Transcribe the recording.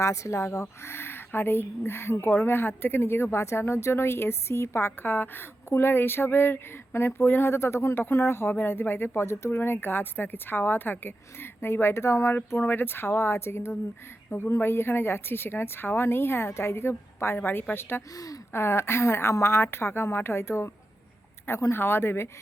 গাছ লাগাও। আর এই গরমের হাত থেকে নিজেকে বাঁচানোর জন্য ওই এসি, পাখা, কুলার এইসবের মানে প্রয়োজন হয়তো তখন আর হবে না, যদি বাড়িতে পর্যাপ্ত পরিমাণে গাছ থাকে, ছাওয়া থাকে। এই বাড়িটা তো আমার পুরোনো বাড়িটা ছাওয়া আছে, কিন্তু নতুন বাড়ি যেখানে যাচ্ছি সেখানে ছাওয়া নেই। হ্যাঁ, চারিদিকে বাড়ির পাশটা মাঠ, ফাঁকা মাঠ, হয়তো এখন হাওয়া দেবে।